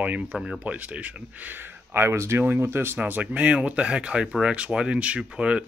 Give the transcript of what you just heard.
Volume from your PlayStation. I was dealing with this and I was like, man, what the heck, HyperX? Why didn't you put